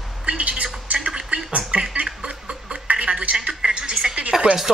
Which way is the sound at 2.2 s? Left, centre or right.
Right.